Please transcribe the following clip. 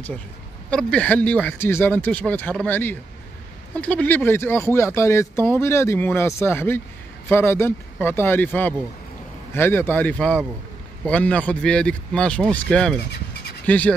ربي حل لي واحد التجارة، انت واش باغي تحرم عليا؟ نطلب اللي بغيت. أخويا عطاني هاد الطوموبيل هادي مولا صاحبي فرضا وعطاها لي فابور، هادي عطاها لي فابور وغناخذ فيها هذيك 12 ونص كاملة. كاين شي.